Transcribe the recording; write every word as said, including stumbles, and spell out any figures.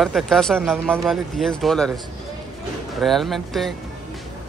A casa nada más vale diez dólares. Realmente.